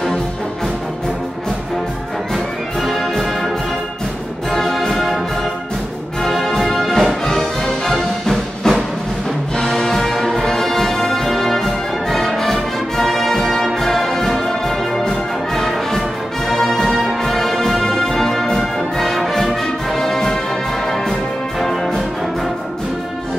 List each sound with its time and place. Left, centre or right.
2.3 s music: centre
6.2 s music: centre